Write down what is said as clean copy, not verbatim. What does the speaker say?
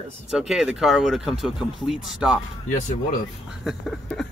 It's okay, the car would have come to a complete stop. Yes, it would have.